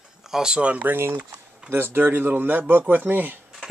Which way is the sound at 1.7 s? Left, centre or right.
Right.